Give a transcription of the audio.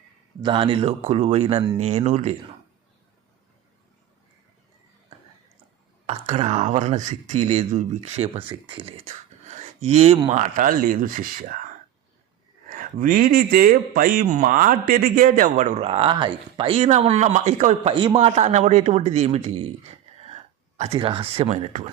దానిలో కొలువైన నేను లేను. అక్కడ ఆవరణ శక్తి లేదు, విక్షేప శక్తి లేదు, ఏ మాట లేదు శిష్య. వీడితే పై మాటెరిగేటెవ్వడు రా. పైన ఉన్న ఇక పై మాట అనబడేటువంటిది ఏమిటి? అతి రహస్యమైనటువంటి.